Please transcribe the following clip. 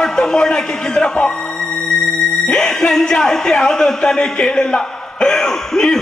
ಮೋಣಕ್ಕೆ ಕಿದ್ರಪ್ಪ, ನನ್ ಜಾತಿ ಯಾವ್ದು ಅಂತಾನೆ ಕೇಳಿಲ್ಲ. ನೀ.